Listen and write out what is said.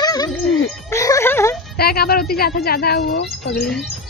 तै काबर ओती जाथा ज्यादा वो पगली?